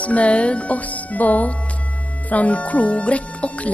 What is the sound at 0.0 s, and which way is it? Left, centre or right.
Speech, left.